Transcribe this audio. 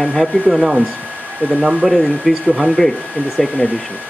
I'm happy to announce that the number has increased to 100 in the second edition.